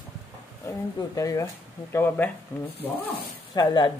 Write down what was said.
Ayun ko tayo. Ikaw ba? Wow. Salad.